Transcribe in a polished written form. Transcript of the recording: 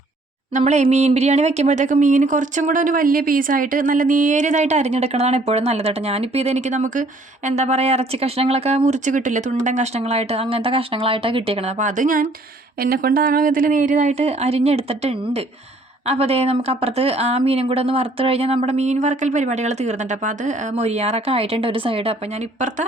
നമ്മൾ മീൻ ബിരിയാണി വെക്കുമ്പോഴത്തേക്ക് മീൻ കുറച്ചും കൂടെ ഒരു വലിയ പീസായിട്ട് നല്ല നേരിയതായിട്ട് അരിഞ്ഞെടുക്കണതാണ് എപ്പോഴും നല്ലത് കേട്ടോ. ഞാനിപ്പോൾ ഇതെനിക്ക് നമുക്ക് എന്താ പറയുക, ഇറച്ചി കഷ്ണങ്ങളൊക്കെ മുറിച്ച് കിട്ടില്ല, തുണ്ടൻ കഷ്ണങ്ങളായിട്ട്, അങ്ങനത്തെ കഷ്ണങ്ങളായിട്ടാണ് കിട്ടിയേക്കണത്. അപ്പോൾ അത് ഞാൻ എന്നെ കൊണ്ടാകുന്ന വിധത്തിൽ നേരിയതായിട്ട് അരിഞ്ഞെടുത്തിട്ടുണ്ട്. അപ്പോൾ അതേ നമുക്ക് അപ്പുറത്ത് ആ മീനും കൂടെ ഒന്ന് വറുത്ത് കഴിഞ്ഞാൽ നമ്മുടെ മീൻ വറുക്കൽ പരിപാടികൾ തീർന്നിട്ടുണ്ട്. അപ്പോൾ അത് മൊരിയാറൊക്കെ ആയിട്ടുണ്ട് ഒരു സൈഡ്. അപ്പോൾ ഞാൻ ഇപ്പുറത്തെ